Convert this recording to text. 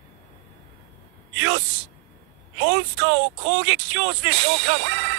よし、モンスターを攻撃表示で召喚。